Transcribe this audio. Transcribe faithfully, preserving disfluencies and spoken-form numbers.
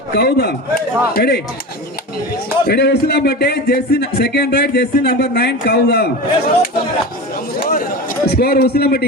Gautham. Ready ready Usilampatti jersey second raid jersey number nine Gautham. Score Usilampatti.